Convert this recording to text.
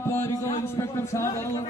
प्रहरीको इन्सपेक्टर साहबहरू।